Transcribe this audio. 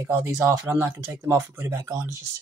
Take all these off, and I'm not going to take them off and put it back on. It's just